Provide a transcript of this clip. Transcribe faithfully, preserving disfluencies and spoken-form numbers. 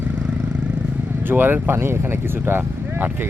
জোয়ারের পানি এখানে কিছুটা আটকে।